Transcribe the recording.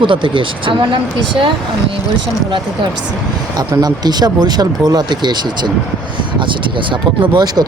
কোথা থেকে এসেছেন? আমার নাম তিশা, আমি বরিশাল ভোলা থেকে আসছি। আপনার নাম তিশা, বরিশাল ভোলা থেকে এসেছেন। আচ্ছা ঠিক আছে। আপু, আপনার বয়স কত?